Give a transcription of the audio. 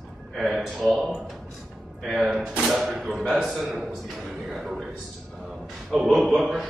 and Tom, and that particular medicine, and what was the other thing I've erased? Oh, low blood pressure.